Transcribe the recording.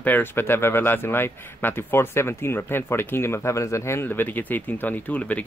Perish but have everlasting life. Matthew 4:17, repent for the kingdom of heaven is at hand. Leviticus 18:22, Leviticus.